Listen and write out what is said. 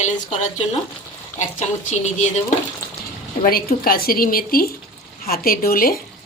Balance করার জন্য 1 চামচ চিনি দিয়ে দেবো। এবার একটু কাসুরি মেথি হাতে ডলে।